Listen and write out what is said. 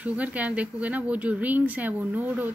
Sugar cane देखोगे ना, वो जो रिंग्स हैं वो नोड।